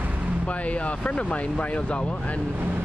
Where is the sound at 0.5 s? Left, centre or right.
Left.